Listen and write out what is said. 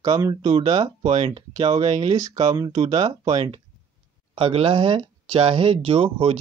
Come to the point. क्या होगा English? Come to the point. अगला है चाहे जो हो।